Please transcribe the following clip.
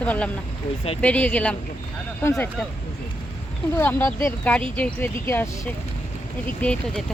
পারলাম না, বেরিয়ে গেলাম। কোন সাইডটা? কিন্তু আমাদের গাড়ি যেহেতু এদিকে আসছে, এদিক দিয়েই তো যেতে।